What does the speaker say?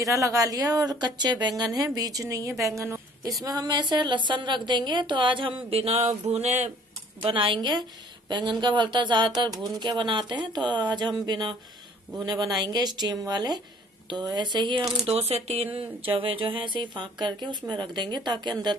जीरा लगा लिया और कच्चे बैंगन हैं, बीज नहीं है बैंगन। इसमें हम ऐसे लहसुन रख देंगे। तो आज हम बिना भुने बनाएंगे। बैंगन का भरता ज़्यादातर भून के बनाते हैं, तो आज हम बिना भुने बनाएंगे स्टीम वाले। तो ऐसे ही हम 2 से 3 जवे जो है ऐसे ही फाँक करके उसमें रख देंगे ताकि अंदर।